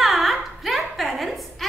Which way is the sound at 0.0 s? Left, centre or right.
Centre.